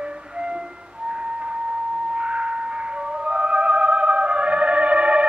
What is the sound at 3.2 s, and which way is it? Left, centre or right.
Music, right.